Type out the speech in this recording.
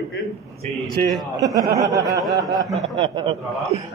Sí. Sí. Trabajo.